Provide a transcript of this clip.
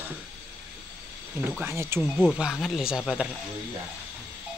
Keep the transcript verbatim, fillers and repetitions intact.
Indukannya jumbo banget loh sahabat ternak. Oh iya.